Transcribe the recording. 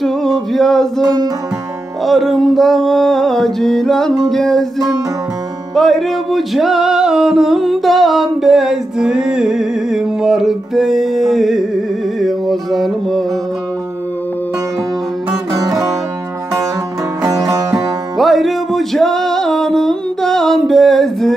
Mektup yazdım, arımda acıyla gezdim. Gayrı bu canımdan bezdim, varıp deyin o zalıma. Gayrı bu canımdan bezdim.